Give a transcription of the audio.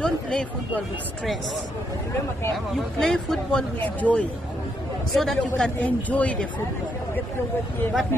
Don't play football with stress. You play football with joy so that you can enjoy the football. But